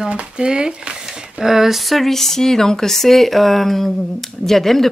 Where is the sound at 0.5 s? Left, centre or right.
Right.